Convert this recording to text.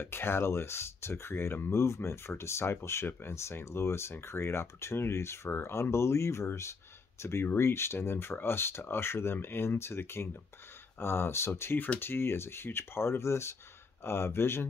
A catalyst to create a movement for discipleship in St. Louis and create opportunities for unbelievers to be reached and then for us to usher them into the kingdom. So T4T is a huge part of this vision.